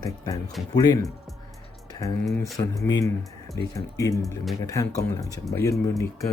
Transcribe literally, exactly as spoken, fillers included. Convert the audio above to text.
แตกต่างของผู้เล่น ทั้งซนฮึงมิน ลีคังอิน หรือแม้กระทั่งกองหลังจากบาเยิร์นมิวนิกก็